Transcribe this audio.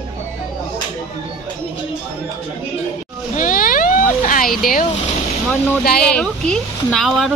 আইদেউ। মই নদী আৰু কি নাও আৰু।